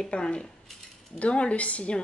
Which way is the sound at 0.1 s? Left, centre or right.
Centre.